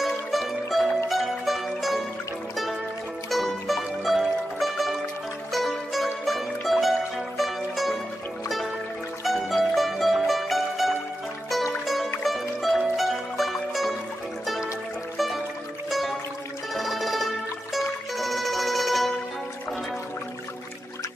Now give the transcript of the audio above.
(no speech)